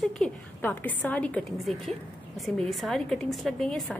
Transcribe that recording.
रखिए, तो आपकी सारी कटिंग्स देखिए, वैसे मेरी सारी कटिंग्स लग गई हैं, सारी।